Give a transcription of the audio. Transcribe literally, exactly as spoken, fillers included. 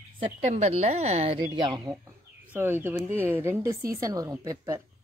செப்டம்பரில் ரெடி ஆகும். ஸோ இது வந்து ரெண்டு சீசன் வரும் பெப்பர்.